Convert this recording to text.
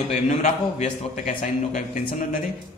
તો એમને એમ રાખો, વ્યસ્ત વખતે કાંઈ સાઇનનું કાંઈ ટેન્શન જ નથી.